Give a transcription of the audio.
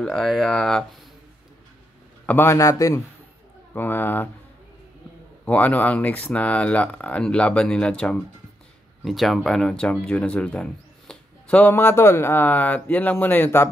Ay abangan natin kung ano ang next na laban nila Champ Jonas Sultan. So mga tol, yan lang muna yung topic.